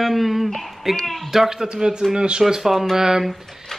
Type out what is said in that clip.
Ik dacht dat we het in een soort van...